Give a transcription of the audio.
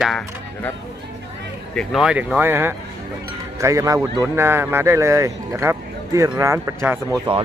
จานะครับ เด็กน้อยเด็กน้อยนะฮะ ใครจะมาอุดหนุนนะมาได้เลยนะครับ ที่ร้านประชาสโมสร